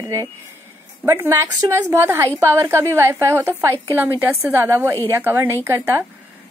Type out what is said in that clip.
But max to max बहुत high power का भी वाईफाई हो तो 5 किलोमीटर से ज़्यादा वो एरिया कवर नहीं करता।